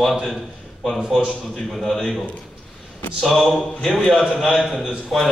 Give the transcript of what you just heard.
Wanted, but unfortunately we're not able. So here we are tonight, and it's quite